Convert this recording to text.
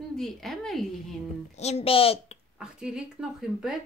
Die Emily hin? Im Bett. Ach, die liegt noch im Bett.